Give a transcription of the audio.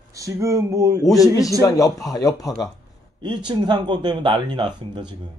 지금 뭐 52시간 여파가. 1층 상권 때문에 난리 났습니다, 지금.